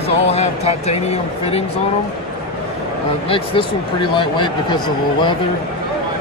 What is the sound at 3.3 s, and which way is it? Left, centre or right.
Speech, centre.